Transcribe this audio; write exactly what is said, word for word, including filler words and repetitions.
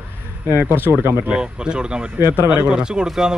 ഏ, കുറച്ച് കൊടുക്കാൻ പറ്റില്ലേ? ഓ, കുറച്ച് കൊടുക്കാൻ പറ്റും. എത്ര വരെ കൊടുക്കാം? കുറച്ച് കൊടുക്കാന്ന്.